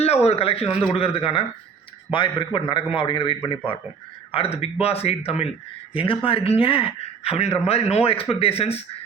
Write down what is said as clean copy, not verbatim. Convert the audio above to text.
ஒரு கலெக்ஷன் வந்து கொடுக்கறதுக்கான வாய்ப்பு இருக்குது. பட் நடக்குமா அப்படிங்கிற வெயிட் பண்ணி பார்ப்போம். அடுத்து பிக் பாஸ் 8 தமிழ், எங்கப்பா இருக்கீங்க அப்படின்ற மாதிரி நோ எக்ஸ்பெக்டேஷன்ஸ்.